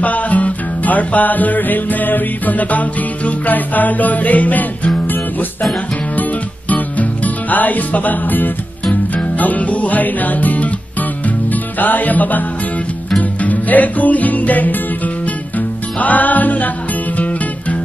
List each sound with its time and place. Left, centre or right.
0.0 s music: left
6.7 s music: left